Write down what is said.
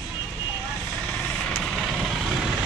(no speech)